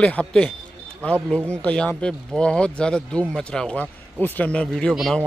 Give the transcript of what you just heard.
अगले हफ्ते आप लोगों का यहाँ पे बहुत ज़्यादा धूम मच रहा होगा, उस टाइम मैं वीडियो बनाऊँगा।